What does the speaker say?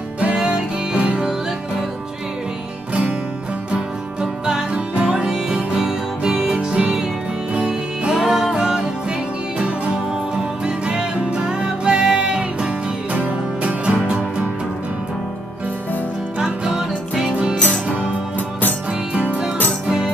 Well, you look a little dreary, but by the morning you'll be cheery. I'm gonna take you home and have my way with you. I'm gonna take you home, please don't.